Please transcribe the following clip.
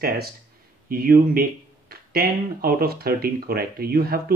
Test, you make 10 out of 13 correct. You have to